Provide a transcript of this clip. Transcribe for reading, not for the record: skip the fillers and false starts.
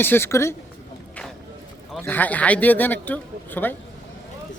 শেষ করি, হাই দিয়ে দেন একটু সবাই।